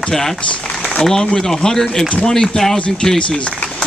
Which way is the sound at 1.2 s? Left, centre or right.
Centre.